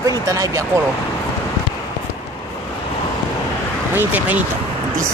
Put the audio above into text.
Penită naibii acolo. Mâine penită.